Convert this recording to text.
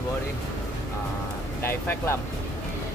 Vô đi. Đại Phát Lâm.